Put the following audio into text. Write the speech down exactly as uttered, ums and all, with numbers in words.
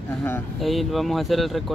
Ajá. Ahí vamos a hacer el recorrido.